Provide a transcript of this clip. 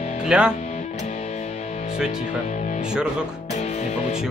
Кля. Все тихо. Еще разок. Не получилось.